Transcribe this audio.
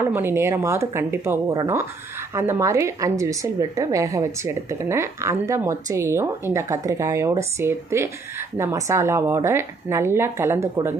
மணி நேரமாவது கண்டிப்பாக ஊறணும். அந்த மாதிரி 5 விசில் விட்டு வேக வச்சு எடுத்துக்கினேன். அந்த மொச்சையையும் இந்த கத்திரிக்காயோடு சேர்த்து இந்த மசாலாவோடு நல்லா கலந்து கொடுங்க.